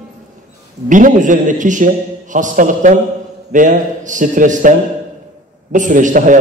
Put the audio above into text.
1000'in üzerinde kişi hastalıktan veya stresten bu süreçte hayatını